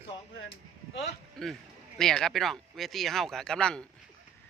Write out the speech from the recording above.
สองเพิ่น เนี่ยครับพี่น้อง เวทีเฮากะกำลัง